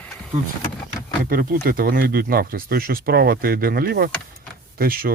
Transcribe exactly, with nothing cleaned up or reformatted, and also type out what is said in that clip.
Тут не переплутайте, вони йдуть навхрест. Той, що справа, те йде наліво, те, що